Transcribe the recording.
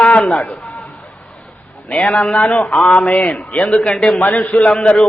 అన్నాడు. నేనన్నాను ఆమేన్. ఎందుకంటే మనుషులందరూ